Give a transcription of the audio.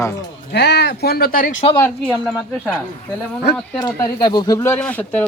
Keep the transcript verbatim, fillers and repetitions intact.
হ্যাঁ, পনেরো তারিখ সব আর কি আমরা মাদ্রাসা, তাহলে মনে হয় তেরো তারিখ আইবো, ফেব্রুয়ারি মাসের তেরো।